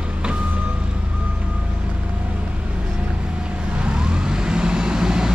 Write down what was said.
(no speech)